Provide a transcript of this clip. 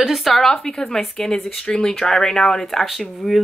So to start off, because my skin is extremely dry right now and it's actually really,